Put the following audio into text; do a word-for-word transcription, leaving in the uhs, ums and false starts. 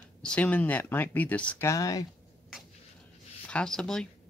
Assuming that might be the sky, possibly.